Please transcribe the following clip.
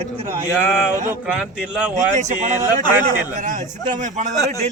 ಯಾವುದು ಕ್ರಾಂತಿ ಇಲ್ಲ, ವಾಂತಿ ಇಲ್ಲ, ಭ್ರಾಂತಿ ಇಲ್ಲ. ಸಿದ್ದರಾಮಯ್ಯ ಬಣದವರು.